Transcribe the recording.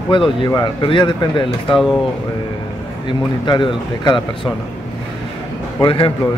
Puedo llevar, pero ya depende del estado inmunitario de cada persona. Por ejemplo,